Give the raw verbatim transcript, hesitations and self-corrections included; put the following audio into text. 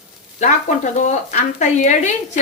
లాక్కుంటుందో అంత ఏడి.